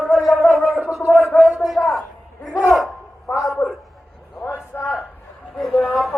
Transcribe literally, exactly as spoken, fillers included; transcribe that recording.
एवढा ओरडतो, तुम्हाला कळत नाही का? गिरण्या, पाया पड. नमस्कार. गिरण्या.